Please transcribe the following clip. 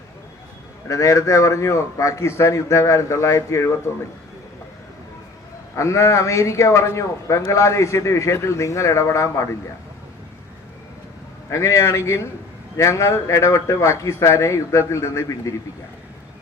ഇവിടെ നേരത്തെ പറഞ്ഞു, പാകിസ്ഥാൻ യുദ്ധകാലം 971-ൽ അന്ന് അമേരിക്ക പറഞ്ഞു, ബംഗ്ലാദേശിന്റെ വിഷയത്തിൽ നിങ്ങൾ ഇടപെടാൻ പാടില്ല, അങ്ങനെയാണെങ്കിൽ ഞങ്ങൾ ഇടപെട്ട് പാകിസ്ഥാനെ യുദ്ധത്തിൽ നിന്ന് പിന്തിരിപ്പിക്കാം.